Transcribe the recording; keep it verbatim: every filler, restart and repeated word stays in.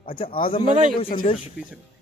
अच्छा, आजम भाई का कोई संदेश?